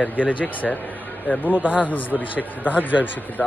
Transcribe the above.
Gelecekse bunu daha hızlı bir şekilde, daha güzel bir şekilde.